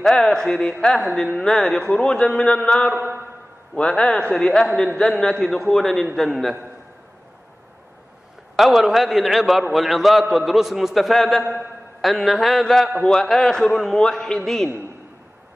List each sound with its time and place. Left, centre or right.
0.0 s a man's voice: centre
2.9 s a man's voice: right
3.7 s a man's voice: centre
5.4 s a man's voice: centre
8.5 s a man's voice: centre